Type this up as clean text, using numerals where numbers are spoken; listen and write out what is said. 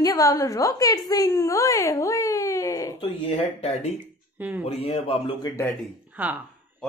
ये बाबलो रॉकेट सिंह, ओए होए। तो ये है टैडी और ये है बाबलो के डैडी। हाँ।